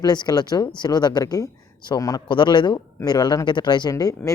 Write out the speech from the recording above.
ప్లేస్కి వెళ్ళొచ్చు సిలువ దగ్గరికి. సో మనకు కుదరలేదు, మీరు వెళ్ళడానికి అయితే ట్రై చేయండి.